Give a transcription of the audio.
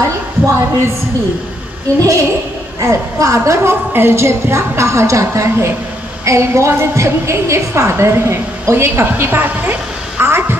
अल ख्वारिज्मी, इन्हें father of algebra कहा जाता है। एल्गोरिथम के ये फादर हैं। और ये कब की बात है? 8